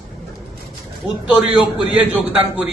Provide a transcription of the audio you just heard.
উত্তরীয় করিয়ে যোগদান করিয়ে।